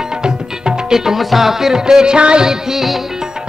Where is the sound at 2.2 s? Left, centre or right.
Right.